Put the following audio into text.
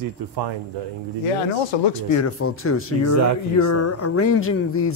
To find the ingredients. Yeah, and it also looks beautiful too. So you're arranging these.